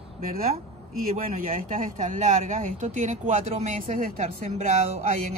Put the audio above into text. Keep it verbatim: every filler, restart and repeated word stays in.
¿verdad? Y bueno, ya estas están largas. Esto tiene cuatro meses de estar sembrado ahí en